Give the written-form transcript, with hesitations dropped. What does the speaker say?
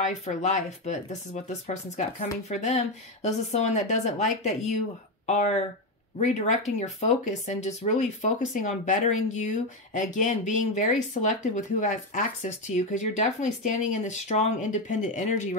For life, but this is what this person's got coming for them. This is someone that doesn't like that you are redirecting your focus and just really focusing on bettering you. Again, being very selective with who has access to you, because you're definitely standing in this strong, independent energy.